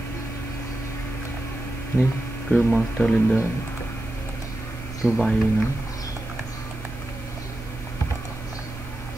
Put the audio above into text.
នេះគឺ Monster Leader គឺវាយហ្នឹង។